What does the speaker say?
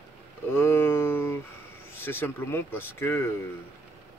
C'est simplement parce que.